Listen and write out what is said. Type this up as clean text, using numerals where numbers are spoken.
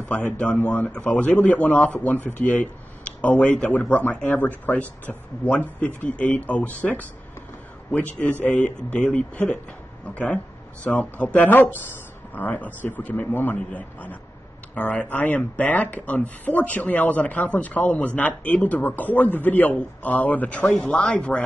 If I had done one, if I was able to get one off at 158.08, that would have brought my average price to 158.06, which is a daily pivot. Okay, so hope that helps. All right, let's see if we can make more money today. Bye now. All right, I am back. Unfortunately, I was on a conference call and was not able to record the video or the trade live, rather.